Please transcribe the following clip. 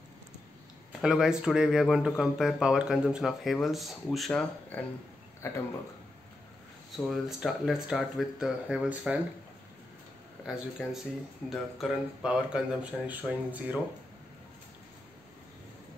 Hello guys, today we are going to compare power consumption of Havells, Usha and Atomberg. So let's start with the Havells fan. As you can see, the current power consumption is showing 0.